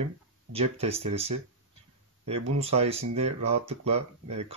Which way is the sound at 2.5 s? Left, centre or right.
Centre.